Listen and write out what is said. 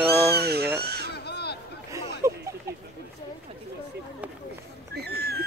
Oh, yeah.